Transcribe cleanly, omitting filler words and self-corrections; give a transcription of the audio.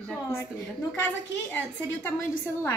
Já costura. No caso aqui, seria o tamanho do celular.